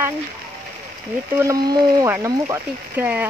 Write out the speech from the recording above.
Itu nemu, nemu kok tiga.